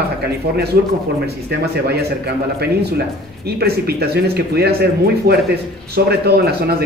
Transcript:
Baja California Sur conforme el sistema se vaya acercando a la península, y precipitaciones que pudieran ser muy fuertes, sobre todo en las zonas de